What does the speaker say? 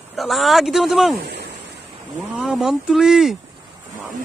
Ada lagi teman-teman. Wah, mantul nih.